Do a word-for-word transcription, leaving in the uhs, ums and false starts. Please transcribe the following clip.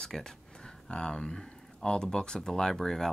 Um, all the books of the Library of